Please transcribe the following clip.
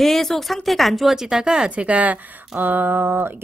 계속 상태가 안 좋아지다가 제가.